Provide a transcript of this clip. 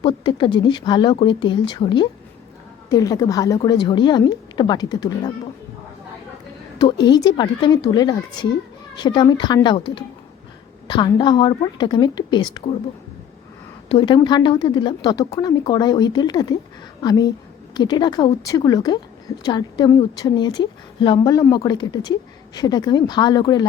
প্রত্যেকটা জিনিস ভালো করে তেল ঝরিয়ে, তেলটাকে ভালো করে ঝরিয়ে আমি একটা বাটিতে তুলে রাখবো। তো এই যে বাটিতে আমি তুলে রাখছি সেটা আমি ঠান্ডা হতে দেবো। ঠান্ডা হওয়ার পর এটাকে আমি একটু পেস্ট করব। তো এটা আমি ঠান্ডা হতে দিলাম। ততক্ষণ আমি কড়াই ওই তেলটাতে আমি কেটে রাখা উচ্ছেগুলোকে, চারটে আমি উচ্ছে নিয়েছি, লম্বা লম্বা করে কেটেছি, সেটাকে আমি ভালো করে।